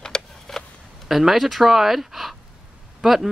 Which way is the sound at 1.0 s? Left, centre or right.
Centre.